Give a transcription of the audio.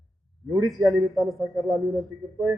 एवढीच या निमित्तानं सरकारला आम्ही विनंती करतोय.